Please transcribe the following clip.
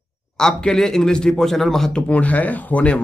आपके लिए English depot channel महत्वपूर्ण है, होने।